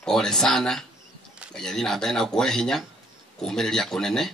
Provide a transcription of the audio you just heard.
Pole sana. Ngai athiĩ na mbere na gũkũhe hinya, kũũmĩrĩria kũnene.